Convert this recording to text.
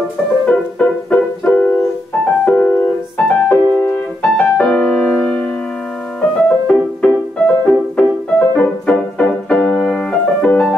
(no speech)